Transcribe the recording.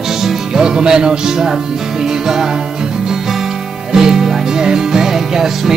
Διωγμένος απ' τη Θήβα, ριπλανιέμαι κι ας μη.